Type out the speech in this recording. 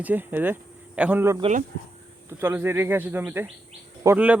এই যে এখন লোড করলাম। তো চলো যে রেখে আসি জমিতে। পটলের।